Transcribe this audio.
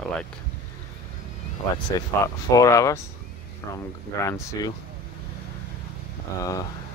Like, let's say 4 hours from Grand Sioux.